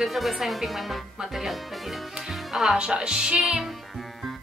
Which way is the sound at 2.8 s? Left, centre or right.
Centre.